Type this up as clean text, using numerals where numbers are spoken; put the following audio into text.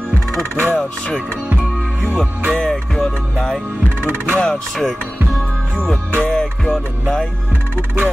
With brown sugar. You a bad girl tonight with brown sugar. You a bad girl tonight with brown.